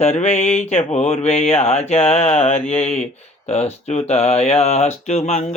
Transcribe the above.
సర్వై చ పూర్వై ఆచార్యై తస్తుతాయాస్తు.